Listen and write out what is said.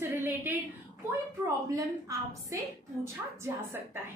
Related कोई problem आपसे पूछा जा सकता है।